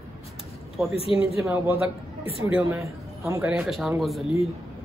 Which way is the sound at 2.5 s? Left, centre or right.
Centre.